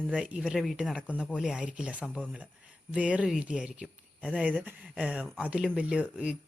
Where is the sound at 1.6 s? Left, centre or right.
Right.